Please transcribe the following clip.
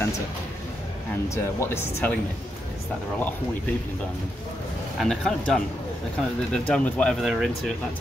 Centre. And what this is telling me is that there are a lot of horny people in Birmingham, and they're kind of done. They're done with whatever they were into at that time.